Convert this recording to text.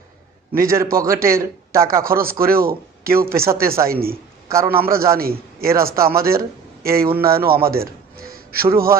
নিজের পকেটের টাকা খরচ করেও কেউ পেছাতে চায়নি, কারণ আমরা জানি এ রাস্তা আমাদের, এই উন্নয়নও আমাদের। শুরু হয়।